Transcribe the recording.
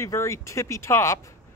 Very tippy top.